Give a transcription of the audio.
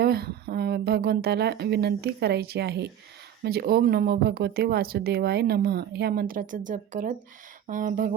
भगवंताला विनंती करायची आहे. म्हणजे ओम नमो भगवते वासुदेवाय नमः ह्या मंत्राचा जप करत.